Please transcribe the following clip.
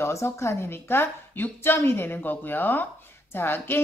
6칸이니까 6점이 되는 거고요. 자, 게임.